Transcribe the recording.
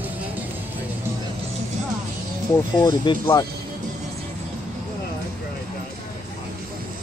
440 big block.